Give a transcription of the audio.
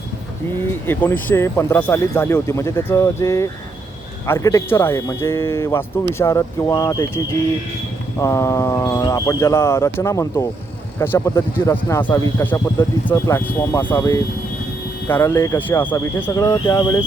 ही 1915 साली झाली होती. म्हणजे त्याचं जे आर्किटेक्चर आहे, म्हणजे वास्तुविशारद किंवा त्याची जी आपण ज्याला रचना म्हणतो, कशा पद्धतीची रचना असावी, कशा पद्धतीचं प्लॅटफॉर्म असावे, कार्यालय कसे असावी, हे सगळं त्यावेळेस.